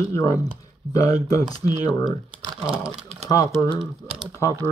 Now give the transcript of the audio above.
Get you on bag density or proper.